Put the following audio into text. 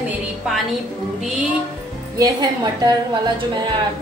मेरी पानी पूरी, ये है मटर वाला जो मैं।